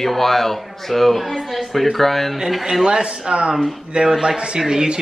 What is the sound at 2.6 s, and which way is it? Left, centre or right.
Speech, centre.